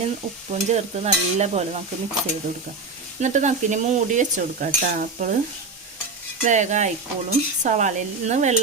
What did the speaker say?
ഉപ്പും ചേർത്ത് നല്ല പോലെ നമുക്ക് മിക്സ് ചെയ്ത് കൊടുക്കാം. എന്നിട്ട് നമുക്കിനി മൂടി വെച്ച് കൊടുക്കാം കേട്ടോ. അപ്പോൾ വേഗം ആയിക്കോളും. സവാളയിൽ നിന്ന് വെള്ളം.